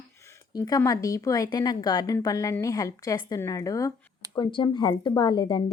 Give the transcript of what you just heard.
ఇంకా మా దీపు అయితే నాకు గార్డెన్ పనులన్నీ హెల్ప్ చేస్తున్నాడు. కొంచెం హెల్త్ బాగాలేదండి.